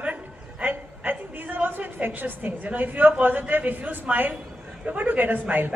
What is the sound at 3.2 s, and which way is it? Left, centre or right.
A woman's voice, right.